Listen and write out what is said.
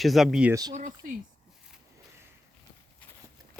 Się zabijesz. Po rosyjsku.